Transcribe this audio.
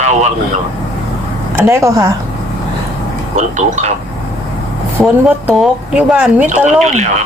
าวังหนึ่งครับ อันใดก็ค่ะ ฝนตกครับ ฝนบ่ตกอยู่บ้านมีแต่ลม หยุดแล้วครับ